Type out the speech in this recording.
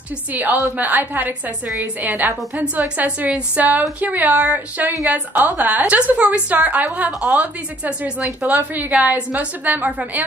To see all of my iPad accessories and Apple Pencil accessories, so here we are showing you guys all that. Just before we start, I will have all of these accessories linked below for you guys. Most of them are from